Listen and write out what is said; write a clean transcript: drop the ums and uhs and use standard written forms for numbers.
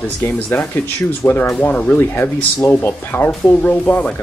This game is that I could choose whether I want a really heavy, slow, but powerful robot like a